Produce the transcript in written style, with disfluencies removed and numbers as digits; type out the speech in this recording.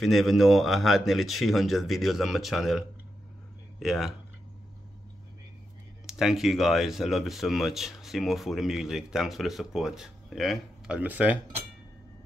You never know, I had nearly 300 videos on my channel. Yeah. Thank you guys. I love you so much. See more food and music. Thanks for the support. Yeah, as I say.